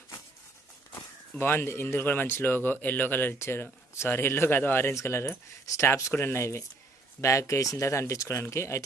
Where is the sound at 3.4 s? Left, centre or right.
Left.